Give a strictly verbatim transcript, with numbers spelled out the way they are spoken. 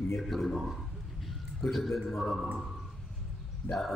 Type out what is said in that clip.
Ñëpp moom ku ci gën moromam daa.